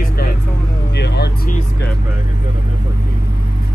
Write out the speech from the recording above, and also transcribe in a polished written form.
Yeah, RT scat pack instead of SRT.